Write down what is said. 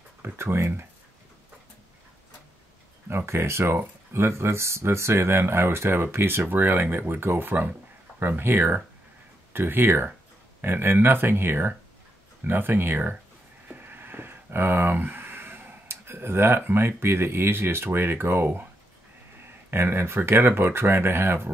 Between, okay, so let's say then I was to have a piece of railing that would go from here to here, and nothing here, nothing here. That might be the easiest way to go, and forget about trying to have